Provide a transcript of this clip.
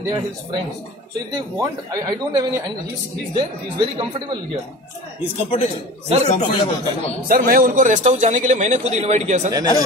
They are his friends. So if they want, I don't have any, and he's there. He's very comfortable here. He's comfortable. Sir, मैं उनको rest house जाने के लिए मैंने खुद invite KIA sir.